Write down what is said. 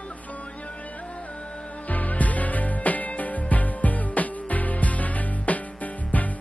(no speech)